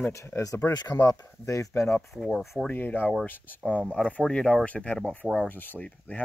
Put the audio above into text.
As the British come up, they've been up for 48 hours. Out of 48 hours, they've had about 4 hours of sleep. They